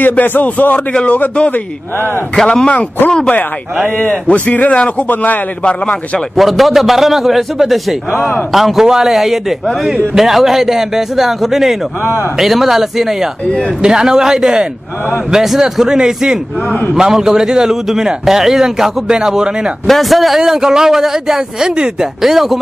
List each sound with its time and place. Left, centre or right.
0.1 s speech: left
2.3 s speech: centre
4.0 s a man's voice: left
5.0 s speech: left
5.6 s speech: left
6.3 s a man's voice: centre
13.8 s a man's voice: centre
15.3 s a man's voice: centre
19.9 s a man's voice: centre